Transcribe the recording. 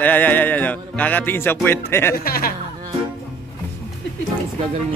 Ayan. Kakatingin sa puwet. Ayan. Gagaling.